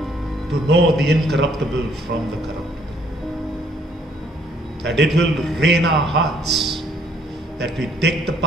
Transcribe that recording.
To know the incorruptible from the corruptible. That it will reign our hearts, that we take the